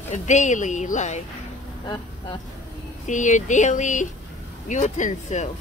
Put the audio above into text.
Daily life. See your daily utensils.